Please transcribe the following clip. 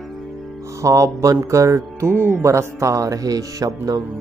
ख्वाब बनकर तू बरसता रहे शबनम।